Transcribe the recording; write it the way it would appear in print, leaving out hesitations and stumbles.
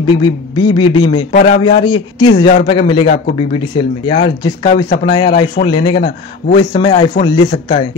BBD में। पर अब यार ये 30,000 रुपए का मिलेगा आपको BBD cell में। यार जिसका भी सपना है यार आईफोन लेने का ना, वो इस समय आईफोन ले सकता है।